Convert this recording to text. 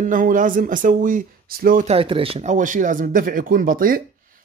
انه لازم أسوي slow titration. أول شيء لازم الدفع يكون بطيء.